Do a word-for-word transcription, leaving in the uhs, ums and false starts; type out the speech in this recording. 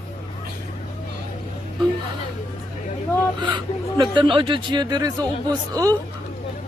Nagtanaw jud siya diri sa ubos, oh.